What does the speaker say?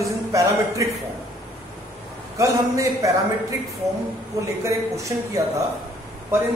In parametric form. कल हमने parametric form को लेकर एक क्वेश्चन किया था, पर इन